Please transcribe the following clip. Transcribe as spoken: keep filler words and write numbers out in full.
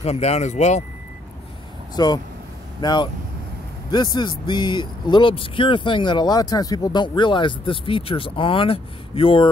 Come down as well. So now this is the little obscure thing that a lot of times people don't realize that this feature's on your